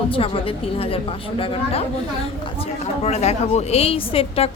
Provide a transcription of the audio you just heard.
হচ্ছে আমাদের 3500 টাকাটা। আচ্ছা, তারপরে দেখাবো এই সেটটা।